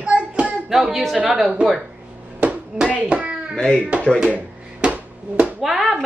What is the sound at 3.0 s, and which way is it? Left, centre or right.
Speech, right.